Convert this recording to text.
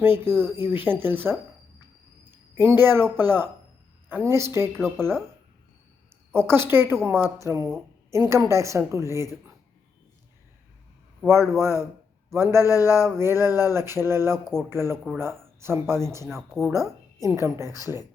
మీకు ఈ విషయం తెలుసా? ఇండియా లోపల అన్ని స్టేట్ లోపల ఒక స్టేటుకు మాత్రము ఇన్కమ్ ట్యాక్స్ అంటూ లేదు. వాళ్ళు వందలల్ల, వేలల్ల, లక్షలల్ల, కోట్లలో కూడా సంపాదించినా కూడా ఇన్కమ్ ట్యాక్స్ లేదు.